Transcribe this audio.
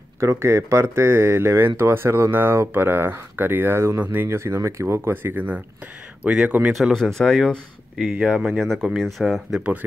Creo que parte del evento va a ser donado para caridad de unos niños, si no me equivoco, así que nada. Hoy día comienzan los ensayos y ya mañana comienza de por sí.